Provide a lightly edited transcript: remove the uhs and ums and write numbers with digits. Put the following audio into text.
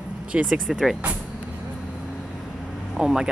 G63. Oh my god.